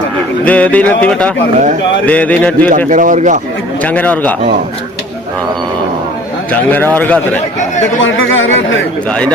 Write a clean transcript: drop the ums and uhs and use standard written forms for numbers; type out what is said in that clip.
ഇത് ഏതിനെത്തി വിട്ടാ? ഇത് ഏതിനെത്തി? ചങ്ങരവർഗ. ചങ്ങരവർഗ. ആ, ചങ്ങരവർഗ അത്രേ. അതിന്റെ.